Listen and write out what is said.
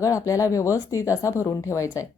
आपल्याला व्यवस्थित असा भरून ठेवायचा आहे.